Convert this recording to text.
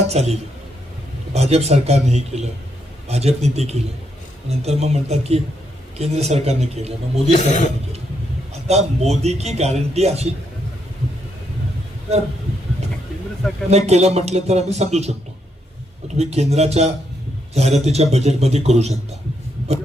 चाललेली, भाजप सरकारने हे केलं, भाजपने ते केलं, नंतर मग म्हणतात की केंद्र सरकारने केलं, मग मोदी सरकारने केलं. आता मोदी की गॅरंटी अशी तर केंद्र सरकारने केलं म्हटलं तर आम्ही समजू शकतो, तुम्ही केंद्राच्या जाहिरातीच्या बजेटमध्ये करू शकता. पण